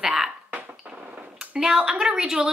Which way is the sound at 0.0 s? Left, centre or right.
Centre.